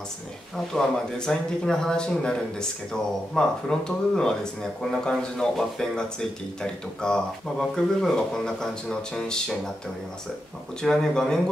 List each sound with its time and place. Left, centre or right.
0.7 s speech: centre
10.8 s speech: centre